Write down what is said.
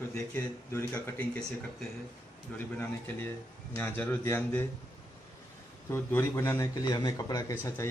तो देखिए डोरी का कटिंग कैसे करते हैं। डोरी बनाने के लिए यहाँ ज़रूर ध्यान दें। तो डोरी बनाने के लिए हमें कपड़ा कैसा चाहिए।